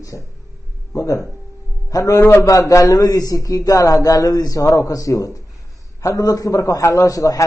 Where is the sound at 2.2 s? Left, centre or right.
Left.